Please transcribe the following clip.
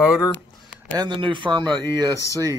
Motor and the Newfirma ESC.